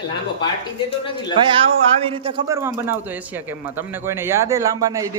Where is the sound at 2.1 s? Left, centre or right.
Centre.